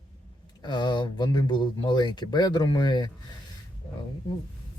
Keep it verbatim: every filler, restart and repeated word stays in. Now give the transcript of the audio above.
Е, Вони були маленькі bedroom и. Е, Ну,